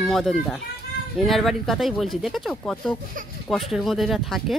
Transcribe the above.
মদনদা, এনার বাড়ির কথাই বলছি। দেখেছো কত কষ্টের মধ্যে এরা থাকে।